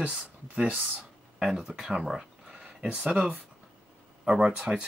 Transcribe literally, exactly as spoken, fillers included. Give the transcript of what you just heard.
This, this end of the camera. Instead of a rotating